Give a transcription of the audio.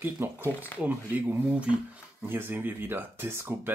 Geht noch kurz um Lego Movie. Und hier sehen wir wieder Disco.